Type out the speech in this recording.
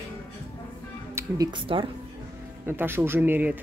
Big Star. Наташа уже меряет.